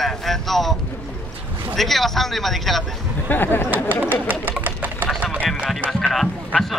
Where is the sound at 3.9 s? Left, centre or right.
Right.